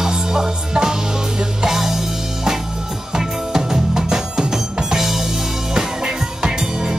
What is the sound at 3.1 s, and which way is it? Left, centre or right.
Music, right.